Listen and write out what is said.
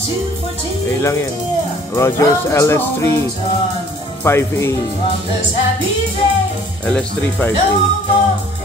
Ayun lang yan. Rogers LS3 5A. LS3 5A.